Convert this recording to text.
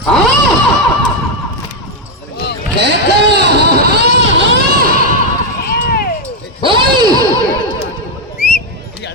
ఆ! కేక! ఓయ్!